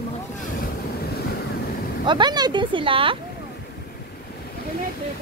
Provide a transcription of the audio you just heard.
Overnight din sila?